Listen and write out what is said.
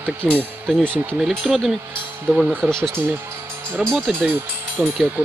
Такими тонюсенькими электродами, довольно хорошо с ними работать, дают тонкие.